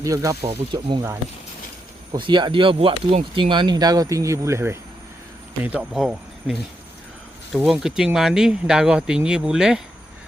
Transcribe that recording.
Dio gapo pucuk mungga ni? Khasiat dio buat turun kecing manih, daroh tinggi buleh weh. Ni tok poho. Ni. Turun kecing manih, daroh tinggi buleh.